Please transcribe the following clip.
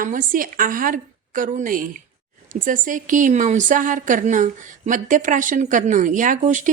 तामसी आहार करू नये, जसे की मांसाहार करणं, मद्यप्राशन करणं या गोष्टी.